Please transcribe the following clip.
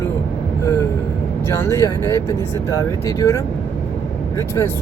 Canlı yayına hepinizi davet ediyorum. Lütfen.